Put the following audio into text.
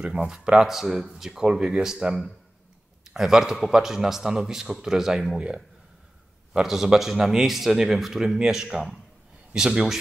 Których mam w pracy, gdziekolwiek jestem. Warto popatrzeć na stanowisko, które zajmuję. Warto zobaczyć na miejsce, nie wiem, w którym mieszkam i sobie